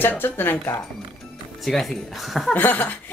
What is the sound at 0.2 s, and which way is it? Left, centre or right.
Speech, left.